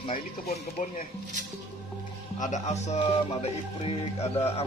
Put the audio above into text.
Nah, ini kebun-kebunnya. Ada asam, ada iprik, ada.